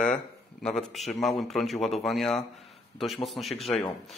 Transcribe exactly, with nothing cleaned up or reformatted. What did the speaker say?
nawet przy małym prądzie ładowania dość mocno się grzeją.